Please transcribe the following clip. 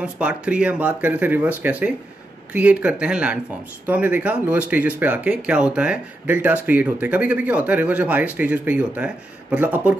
Part 3 है, हम बात कर रहे थे रिवर्स कैसे क्रिएट करते हैं लैंडफॉर्म्स। तो हमने देखा लोअर स्टेजेस पे आके क्या होता है, डेल्टास क्रिएट होते हैं। कभी कभी क्या होता है, रिवर जब हाई स्टेजेस पे ही होता है, मतलब अपर